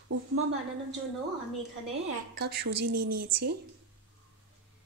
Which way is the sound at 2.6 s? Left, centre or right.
Right.